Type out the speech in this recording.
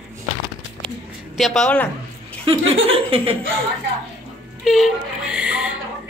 Tía Paola.